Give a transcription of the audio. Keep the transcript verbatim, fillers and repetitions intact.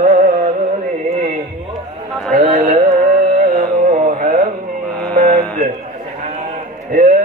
Ala Muhammad. Ya.